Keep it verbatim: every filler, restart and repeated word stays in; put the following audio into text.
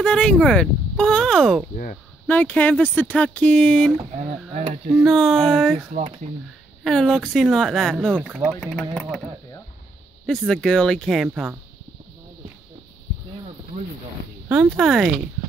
That, Ingrid. Whoa. Yeah. No canvas to tuck in. And it, and it just, No. And it just locks in. And it locks in like that, look. And it just locks in there like that. This is a girly camper. They're a brilliant idea. Aren't they?